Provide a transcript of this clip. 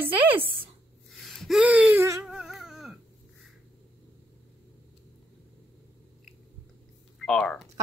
Is this? R.